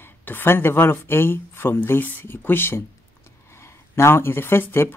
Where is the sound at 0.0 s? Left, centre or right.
Left.